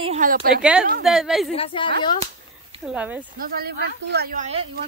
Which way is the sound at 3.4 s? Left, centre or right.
Right.